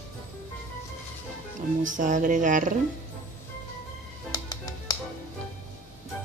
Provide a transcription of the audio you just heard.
Vamos a agregar.